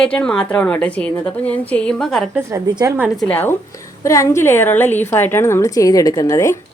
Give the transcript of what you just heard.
Pattern മാത്രമാണ് കേട്ടോ ചെയ്യുന്നത്. അപ്പോൾ ഞാൻ ചെയ്യുമ്പോൾ കറക്റ്റ് ശ്രദ്ധിച്ചാൽ മനസ്സിലാവും. ഒരു 5 ലെയറുള്ള ലീഫായിട്ടാണ് നമ്മൾ ചെയ്തെടുക്കുന്നത്.